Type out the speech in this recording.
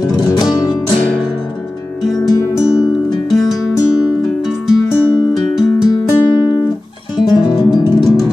(no speech)